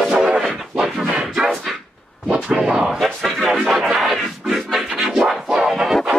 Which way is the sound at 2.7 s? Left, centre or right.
Centre.